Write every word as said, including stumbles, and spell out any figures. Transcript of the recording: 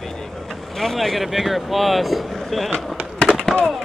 Normally I get a bigger applause.